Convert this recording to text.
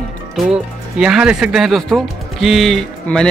तो यहाँ देख सकते हैं दोस्तों कि मैंने।